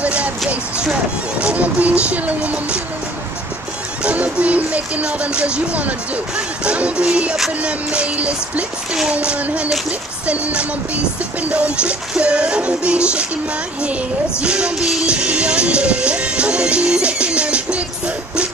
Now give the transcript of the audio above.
That bass trap. I'ma be chillin' with my I'ma be making all them deals you wanna do. I'ma be up in them A-list flicks, doing 100 flips, and I'ma be sipping, don't trip, 'cause I'ma be shaking my hips. You gon' be licking your lips. I'ma be taking them pics.